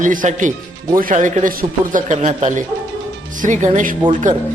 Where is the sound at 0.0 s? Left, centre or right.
Right.